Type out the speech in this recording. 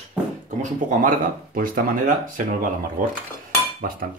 Como es un poco amarga, pues de esta manera se nos va el amargor bastante.